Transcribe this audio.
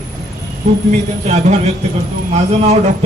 खूप मी त्यांचे आभार व्यक्त करतो. माझं नाव डॉक्टर.